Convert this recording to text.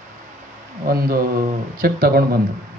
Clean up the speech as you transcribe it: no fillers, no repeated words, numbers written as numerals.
ಒಂದು ಚೆಕ್ ತಗೊಂಡು ಬಂದರು.